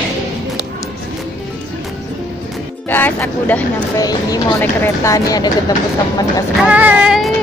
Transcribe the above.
Guys, aku udah nyampe ini mau naik kereta nih, ada ketemu teman nggak sengaja. Hai.